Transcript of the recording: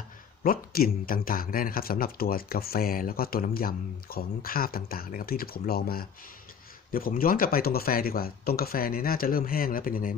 ลดกลิ่นต่างๆได้นะครับสำหรับตัวกาแฟแล้วก็ตัวน้ำยำของคราบต่างๆนะครับที่ผมลองมา เดี๋ยวผมย้อนกลับไปตรงกาแฟดีกว่า ตรงกาแฟเนี่ยน่าจะเริ่มแห้งแล้วเป็นยังไง